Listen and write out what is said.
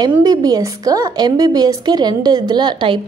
எம்பிபிஎஸ்க்கு ரெண்டு இதில் டைப்.